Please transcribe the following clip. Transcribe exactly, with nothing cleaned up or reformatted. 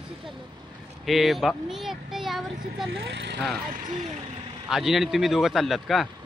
हे बा मी एकटं यावर्षी चाललो. हां. आजी. आजी आणि तुम्ही दोघं चाललात का?